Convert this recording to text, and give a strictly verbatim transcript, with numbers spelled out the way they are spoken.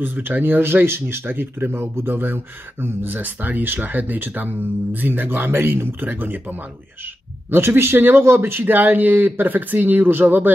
Zwyczajnie lżejszy niż taki, który ma obudowę ze stali szlachetnej, czy tam z innego amelinum, którego nie pomalujesz. No oczywiście nie mogło być idealnie, perfekcyjnie i różowo, bo